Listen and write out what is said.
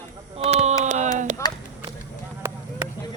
โอ้ย